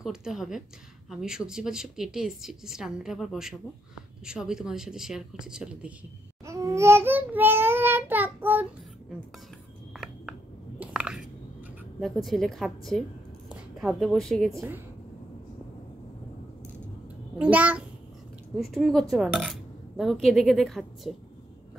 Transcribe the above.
করতে হবে। আমি সবজি বাজি সব কেটে এসেছি, জাস্ট রান্নাটা আবার বসাবো। তো সবই তোমাদের সাথে শেয়ার করছি, চলো দেখি। দেখো ছেলে খাচ্ছে, খাদ্য বসে গেছি। দুষ্টুমি করছে কেন? দেখো কেঁদে কেঁদে খাচ্ছে।